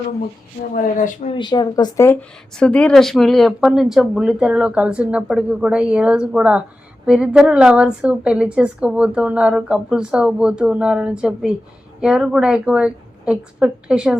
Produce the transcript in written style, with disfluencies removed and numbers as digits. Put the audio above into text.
ముఖ్యంగా మరి రష్మి విషయానికి వస్తే సుధీర్ రష్మిలు ఎప్పటి నుంచో బుల్లితెరలో కలిసి ఉన్నప్పటికీ కూడా ఏ రోజు కూడా వీరిద్దరు లవర్స్ పెళ్లి చేసుకోబోతూ ఉన్నారు, కపుల్స్ అవబోతూ ఉన్నారని చెప్పి ఎవరు కూడా ఎక్కువ ఎక్స్పెక్టేషన్స్.